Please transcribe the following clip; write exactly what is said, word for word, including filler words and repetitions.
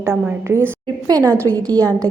ಊಟ ಮಾಡಿರಿ. ಟ್ರಿಪ್ ಏನಾದರೂ ಇದೆಯಾ ಅಂತ.